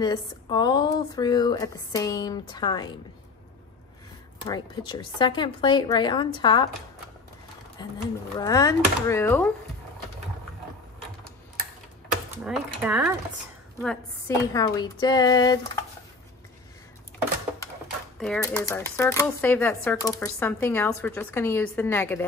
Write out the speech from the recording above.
This all through at the same time. All right, put your second plate right on top and then run through like that. Let's see how we did. There is our circle. Save that circle for something else. We're just gonna use the negative.